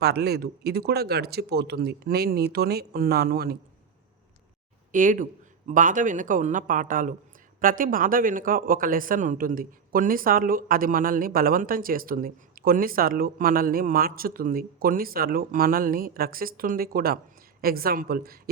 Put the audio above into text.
పర్లేదు, ఇది కూడా గడిచిపోతుంది, నేను నీతోనే ఉన్నాను అని. 7. బాధ వెనుక ఉన్న పాఠాలు. ప్రతి బాధ వెనుక ఒక లెసన్ ఉంటుంది. కొన్నిసార్లు అది మనల్ని బలవంతం చేస్తుంది. కొన్నిసార్లు మనల్ని మార్చుతుంది. కొన్నిసార్లు మనల్ని రక్షిస్తుంది కూడా. ఎగ్జాంపుల్.